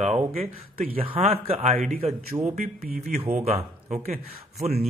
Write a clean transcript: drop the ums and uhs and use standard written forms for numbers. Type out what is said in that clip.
लगाओगे तो यहाँ का आईडी का जो भी पीवी होगा, ओके, वो।